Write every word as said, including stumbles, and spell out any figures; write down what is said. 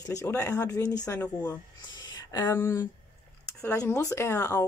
Oder er hat wenig seine Ruhe. Ähm, vielleicht muss er auch.